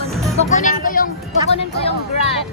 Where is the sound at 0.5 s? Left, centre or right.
Left.